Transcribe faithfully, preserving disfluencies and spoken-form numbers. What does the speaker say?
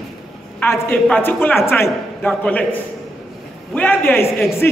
At a particular time that collects. Where there is.